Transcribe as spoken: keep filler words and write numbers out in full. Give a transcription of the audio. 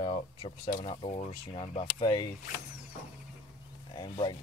Triple Seven Outdoors, United by Faith, and Braden.